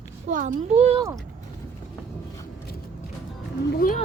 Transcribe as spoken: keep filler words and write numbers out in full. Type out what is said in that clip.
와, 안 보여. 안 보여.